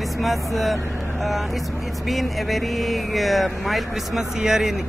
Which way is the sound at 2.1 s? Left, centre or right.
Centre.